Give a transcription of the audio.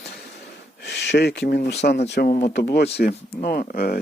Ще які мінуса на цьому мотоблоці? Ну,